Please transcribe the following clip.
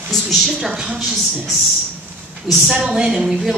Is we shift our consciousness. We settle in and we realize.